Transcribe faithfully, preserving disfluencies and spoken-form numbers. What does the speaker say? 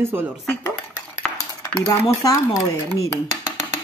Su olorcito. Y vamos a mover, miren.